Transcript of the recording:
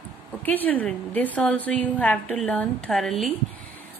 Okay children, this also you have to learn thoroughly.